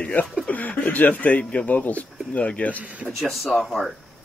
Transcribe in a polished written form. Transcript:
You go. A Jeff Tate vocals guest. I just saw heart.